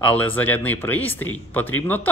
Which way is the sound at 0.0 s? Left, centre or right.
Centre.